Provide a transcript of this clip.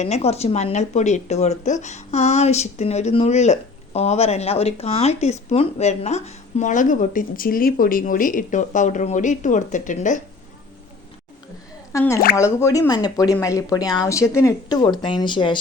തന്നെ കുറച്ച് മഞ്ഞൾപ്പൊടി ഇട്ട് കൊടുത്ത് ആവശ്യത്തിന് ഒരു നുള്ള്, ഓവറല്ല, ഒരു 1/4 ടീസ്പൂൺ വരുന്ന മുളക് പൊടി, ചില്ലി പൊടിയും കൂടി ഇട്ട് പൗഡറും കൂടി ഇട്ട് കൊടുത്തിട്ടുണ്ട്. അങ്ങനെ മുളക് പൊടി, മഞ്ഞൾപ്പൊടി, മല്ലിപ്പൊടി ആവശ്യത്തിന് ഇട്ട് കൊടുത്തതിന് ശേഷം.